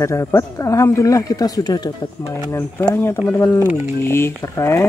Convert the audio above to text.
Dapat, alhamdulillah kita sudah dapat mainan banyak teman-teman. Wih, keren.